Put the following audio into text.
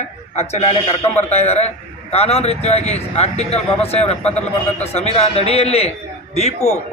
Actually ಅಲ್ಲೇ ಕರ್ಕೊಂಬರ್ತಾ ಇದ್ದಾರೆ. ಕಾನೂನು ರೀತಿಯಾಗಿ ಆರ್ಟಿಕಲ್ ಬಾಬಾ ಸಾಹೇಬ್ 70ರಲ್ಲಿ ಬರೆದಂಥ ಸಂವಿಧಾನದ ಅಡಿಯಲ್ಲಿ ದೀಪು.